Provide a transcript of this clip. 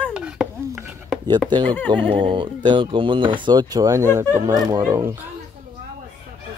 Yo tengo como unos 8 años de comer moronga.